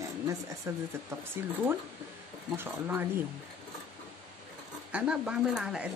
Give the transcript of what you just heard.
الناس أساتذة التفصيل دول ما شاء الله عليهم. أنا بعمل على قد.